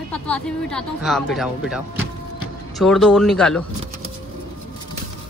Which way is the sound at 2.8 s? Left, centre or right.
Centre.